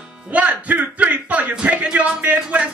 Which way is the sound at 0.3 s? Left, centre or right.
Right.